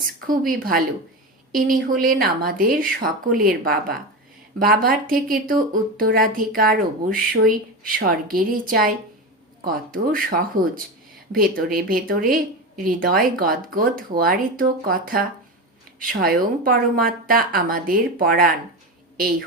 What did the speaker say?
খুবই ভালো। ইনি হলেন আমাদের সকলের বাবা। বাবার থেকে তো উত্তরাধিকার অবশ্যই স্বর্গেরই চাই। কত সহজ, ভেতরে ভেতরে হৃদয় গদগদ হওয়ারই তো কথা। স্বয়ং পরমাত্মা আমাদের পরাণ। এই।